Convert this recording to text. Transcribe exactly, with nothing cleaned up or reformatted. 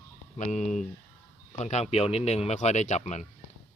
มันค่อนข้างเปรียวนิดนึงไม่ค่อยได้จับมัน